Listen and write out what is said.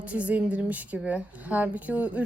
600'e indirmiş gibi. Halbuki o.